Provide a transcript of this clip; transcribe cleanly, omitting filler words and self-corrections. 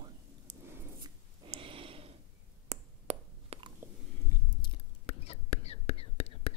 Bisous, bisous, bisous, bisous, bisous.